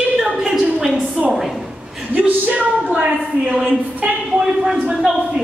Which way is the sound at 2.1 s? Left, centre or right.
Right.